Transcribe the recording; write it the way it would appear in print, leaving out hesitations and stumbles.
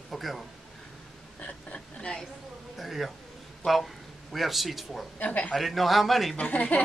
Okay. Nice. There you go. Well, we have seats for them. Okay. I didn't know how many, but we put